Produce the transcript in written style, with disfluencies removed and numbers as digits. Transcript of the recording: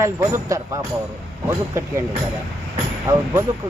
ಅಲ್ಲಿ ಬದುಕ್ತಾರೆ ಪಾಪ ಅವರು, ಬದುಕು ಕಟ್ಕೊಂಡಿದ್ದಾರೆ. ಅವ್ರ ಬದುಕು.